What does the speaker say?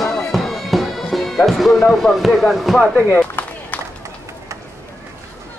Kan school naupang te kan fate nge.